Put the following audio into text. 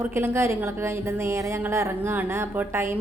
മുറിക്കലും കാര്യങ്ങളൊക്കെ കഴിഞ്ഞിട്ട് നേരെ ഞങ്ങൾ ഇറങ്ങുകയാണ്. അപ്പോൾ ടൈം